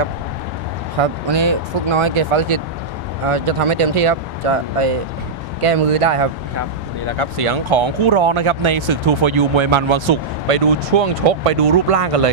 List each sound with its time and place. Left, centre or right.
1.0 s speech: right